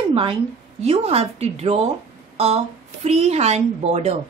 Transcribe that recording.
In mind, you have to draw a freehand border.